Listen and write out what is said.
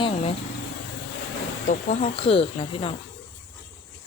งไหม ตกเพราะเฮาเคิกนะพี่น้อง